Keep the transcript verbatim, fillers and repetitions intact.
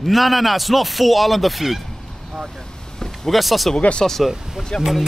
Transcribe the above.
No, no, no, it's not full Islander food. Oh, okay. We'll go suss it, we'll go suss it.